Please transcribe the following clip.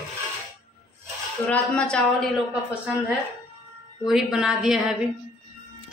तो राजमा चावल ये लोग का पसंद है, वही बना दिया है अभी।